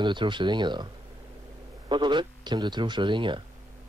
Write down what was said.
Hvem du tror som ringer, da? Hva sa du? Hvem du tror som ringer?